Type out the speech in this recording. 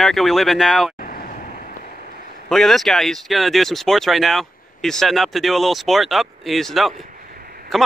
America we live in now. Look at this guy. He's going to do some sports right now. He's setting up to do a little sport. Up. He's no. Come on.